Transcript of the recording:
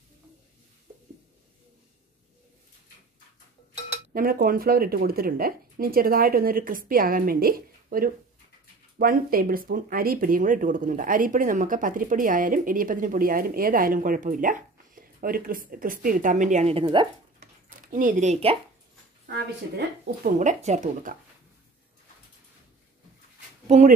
നമ്മൾ കോൺഫ്ലവർ ഇട്ട് കൊടുത്തിട്ടുണ്ട്. ഇനി ചെറുതായിട്ടൊന്നൊരു ക്രിസ്പി ആകാൻ വേണ്ടി ഒരു 1 ടേബിൾ സ്പൂൺ അരിപ്പൊടിയും കൂടെ ഇട്ട് കൊടുക്കുന്നുണ്ട്. അരിപ്പൊടി നമുക്ക് പത്തിരിപ്പൊടി ആയാലും ഇടിയപ്പത്തിന് പൊടിയായാലും ഏതായാലും കുഴപ്പമില്ല. ഒരു ക്രിസ്പി കിട്ടാൻ വേണ്ടിയാണ് ഇടുന്നത്. ഇനി ഇതിലേക്ക് ആവശ്യത്തിന് ഉപ്പും കൂടെ ചേർത്ത് കൊടുക്കാം. ഉപ്പും കൂടി.